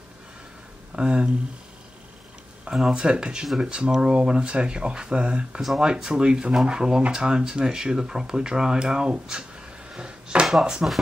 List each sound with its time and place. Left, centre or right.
0.9 s speech: centre
2.7 s speech: centre
5.6 s speech: centre
5.9 s speech: centre